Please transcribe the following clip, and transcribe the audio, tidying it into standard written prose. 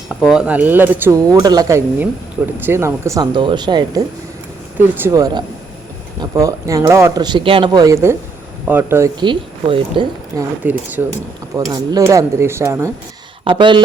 അപ്പോൾ നല്ലൊരു ചൂടുള്ള കഞ്ഞിയും കുടിച്ച് നമുക്ക് സന്തോഷമായിട്ട് തിരിച്ചു പോരാം. അപ്പോൾ ഞങ്ങൾ ഓട്ടോറിക്ഷയ്ക്കാണ് പോയത്. ഓട്ടോയ്ക്ക് പോയിട്ട് ഞങ്ങൾ തിരിച്ചു വന്നു. അപ്പോൾ നല്ലൊരു അന്തരീക്ഷമാണ്. അപ്പോൾ.